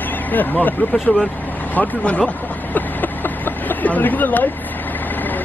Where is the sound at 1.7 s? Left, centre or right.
Left.